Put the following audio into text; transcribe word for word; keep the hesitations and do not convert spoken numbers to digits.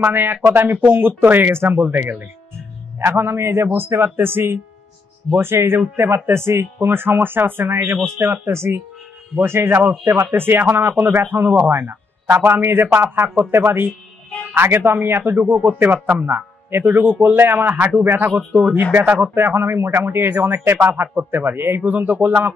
মানে এক কথা আমি পঙ্গুত্ব হয়ে গেছিলাম বলতে গেলে। এখন আমি এই যে বসতে পারতেছি, বসে এই যে উঠতে পারতেছি, কোনো সমস্যা হচ্ছে না। এই যে বসতে পারতেছি, বসে এই যে আবার উঠতে পারতেছি, এখন আমার কোনো ব্যথা অনুভব হয় না। তারপর আমি এই যে পা ফাঁক করতে পারি, আগে তো আমি এতটুকু করতে পারতাম না, এতটুকু করলে আমার হাঁটু ব্যথা করতো, হিপ ব্যথা করতো। এখন আমি মোটামুটি এই যে অনেকটাই পা ফাঁক করতে পারি, এই পর্যন্ত করলে আমার।